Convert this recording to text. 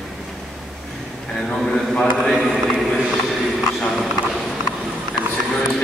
En el nombre del Padre, y del Hijo y del Espíritu Santo. El Señor esté.